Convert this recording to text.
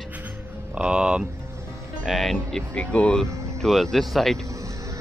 And if we go towards this side,